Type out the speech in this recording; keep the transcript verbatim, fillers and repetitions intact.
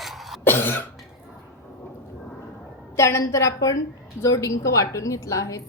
त्यानंतर आपण जो डिंक वाटून घेतला आहे.